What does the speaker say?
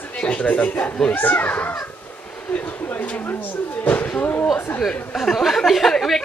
していただいたんですけど、どうですか、顔をすぐ上。